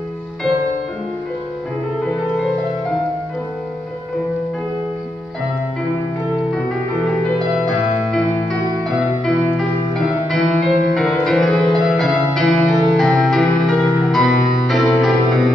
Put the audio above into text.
(no speech)